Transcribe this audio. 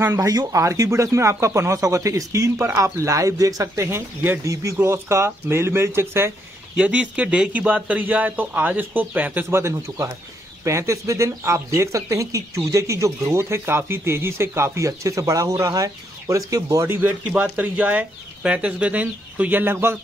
किसान भाइयों, R K breeders में आपका पुनः स्वागत है। स्क्रीन पर आप लाइव देख सकते हैं, यह डीपी क्रॉस का mail mail chicks है। यदि इसके डे की बात करी जाए तो आज इसको 35वां दिन हो चुका है। 35वें दिन आप देख सकते हैं कि चूजे की जो ग्रोथ है काफी तेजी से काफी अच्छे से बड़ा हो रहा है। और इसके बॉडी वेट की बात करी जाए 35वें दिन तो यह लगभग